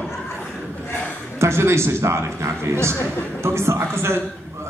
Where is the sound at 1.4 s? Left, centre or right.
Right.